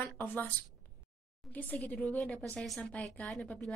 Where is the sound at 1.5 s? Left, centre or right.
Left.